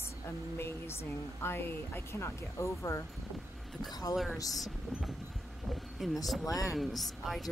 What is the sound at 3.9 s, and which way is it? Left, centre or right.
Speech, left.